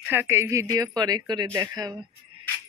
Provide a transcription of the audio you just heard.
থাক, এই ভিডিও পরে করে দেখাবো।